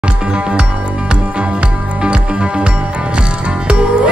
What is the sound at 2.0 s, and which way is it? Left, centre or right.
Music, right.